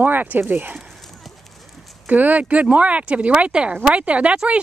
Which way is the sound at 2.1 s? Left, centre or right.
Right.